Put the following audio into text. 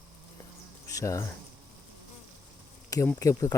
ಕೆಂಪು ಕೆಂಪು.